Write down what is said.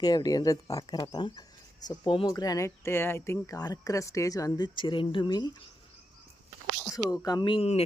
அப்படின்றது பார்க்குறது தான். So pomegranate I think அறுக்கிற stage வந்துச்சு ரெண்டுமே. So coming.